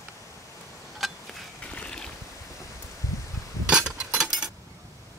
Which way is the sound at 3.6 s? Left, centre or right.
Centre.